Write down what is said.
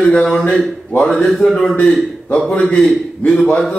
కానివ్వండి, వాళ్ళు చేసినటువంటి తప్పులకి మీరు బాధ్యత.